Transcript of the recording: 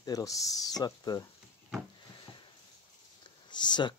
It'll suck